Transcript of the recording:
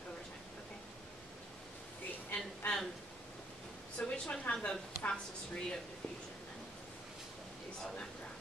Over time, okay. Great, and so which one had the fastest rate of diffusion then, based on that graph?